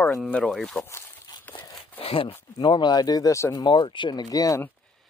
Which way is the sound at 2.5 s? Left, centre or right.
Left.